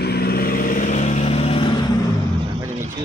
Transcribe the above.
ก็จะมีชื่อ